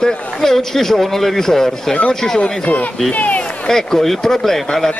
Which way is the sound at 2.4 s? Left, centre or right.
Left.